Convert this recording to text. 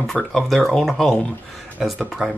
Comfort of their own home as the primary.